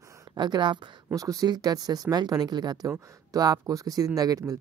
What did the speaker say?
अगर आप उसको सिल्क टच से स्मेल्ट होने के लिए लगाते हो तो आपको उसके सीधे नगेट मिलते।